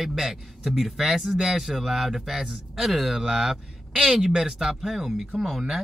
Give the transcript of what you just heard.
Back to be the fastest dasher alive, the fastest editor alive, and you better stop playing with me. Come on now.